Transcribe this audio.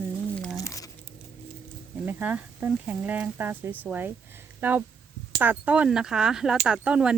นี่นะ เห็นไหมคะ ต้นแข็งแรงตาสวยๆ เรา ตัดต้นนะคะ เราตัดต้นวัน